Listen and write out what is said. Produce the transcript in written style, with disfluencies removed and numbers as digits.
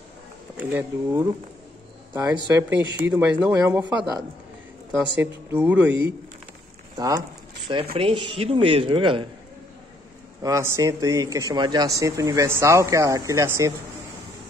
Ele é duro, tá? Ele só é preenchido, mas não é almofadado. Então, assento duro aí, tá? Só é preenchido mesmo, viu, galera? É um assento aí que é chamado de assento universal, que é aquele assento.